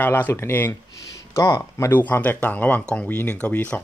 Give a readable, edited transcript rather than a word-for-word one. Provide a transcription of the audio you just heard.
ล่าสุดนั่นเอง ก็มาดูความแตกต่างระหว่างกล่อง V1 กับ V2